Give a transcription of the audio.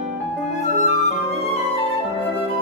(no speech)